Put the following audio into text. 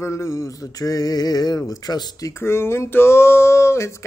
Lose the trail with trusty crew in tow. His